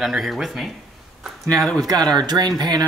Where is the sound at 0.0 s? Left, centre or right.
Centre.